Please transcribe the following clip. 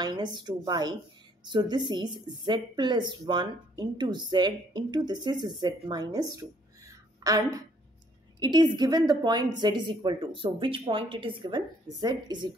Minus 2 by, so this is z plus 1 into z into this is z minus 2, and it is given the point z is equal to, so which point it is given? Z is equal